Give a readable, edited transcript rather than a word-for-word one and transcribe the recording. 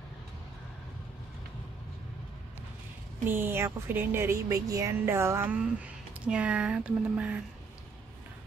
Nih aku videoin dari bagian dalamnya teman-teman.